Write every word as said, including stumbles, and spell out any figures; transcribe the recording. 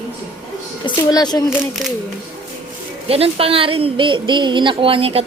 Kasi wala siyang ganito eh. Ganun pa nga rin, di, di nakuha niya.